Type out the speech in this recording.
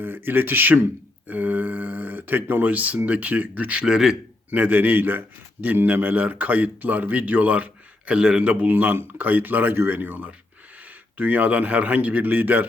İletişim teknolojisindeki güçleri nedeniyle dinlemeler, kayıtlar, videolar, ellerinde bulunan kayıtlara güveniyorlar. Dünyadan herhangi bir lider